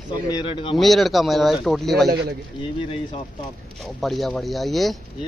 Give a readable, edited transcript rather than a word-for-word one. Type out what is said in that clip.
सब मेरठ का मेरठ का मेरा भाई टोटली भाई। अलग अलग। ये भी रईस आफ्ताब। बढ़िया बढ़िया। ये?